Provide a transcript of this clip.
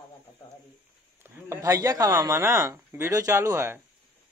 भैया खवा ना, वीडियो चालू है।